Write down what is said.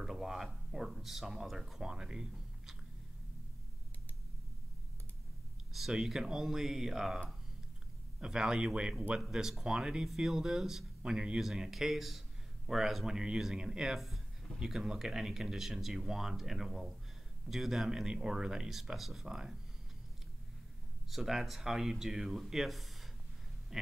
A lot or some other quantity. So you can only evaluate what this quantity field is when you're using a case, whereas when you're using an if, you can look at any conditions you want and it will do them in the order that you specify. So that's how you do if.